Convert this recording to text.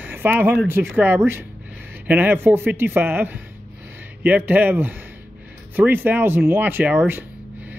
500 subscribers, and I have 455. You have to have 3,000 watch hours.